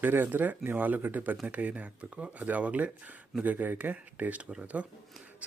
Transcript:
ಬೇರೆ ಅಂದರೆ ನೀವು ಆಲೂಗಡ್ಡೆ ಬದನೆಕಾಯಿನೇ ಹಾಕಬೇಕು, ಅದು ಆವಾಗಲೇ ನುಗ್ಗೆಕಾಯಿಗೆ ಟೇಸ್ಟ್ ಬರೋದು.